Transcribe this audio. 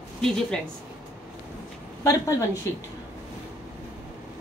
लीजिए friends, purple one sheet.